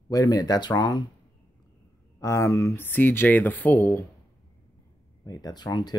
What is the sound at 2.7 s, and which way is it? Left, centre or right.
Speech, left.